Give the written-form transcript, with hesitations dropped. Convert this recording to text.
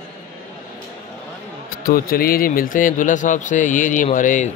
तो चलिए जी मिलते हैं दूल्हा साहब से। ये जी हमारे।